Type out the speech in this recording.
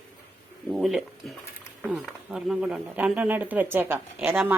നൂല് ഒരെണ്ണം കൂടെ ഉണ്ട്. രണ്ടെണ്ണം എടുത്ത് വെച്ചേക്കാം. ഏതാ?